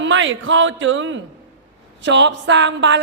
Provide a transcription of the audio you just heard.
ไมเขาจึงชอบสร้างบ้าน